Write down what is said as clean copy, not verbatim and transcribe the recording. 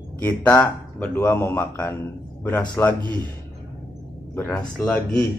Kita berdua mau makan beras lagi. Beras lagi.